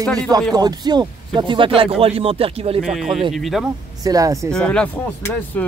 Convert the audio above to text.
Une histoire de corruption. Quand tu vois que l'agroalimentaire qui va les faire crever. Évidemment. C'est là, c'est ça. La France laisse.